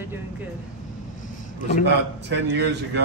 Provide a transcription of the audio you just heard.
They're doing good. It was about 10 years ago.